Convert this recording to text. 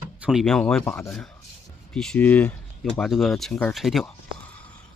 从里边往外拔的，必须要把这个前盖拆掉。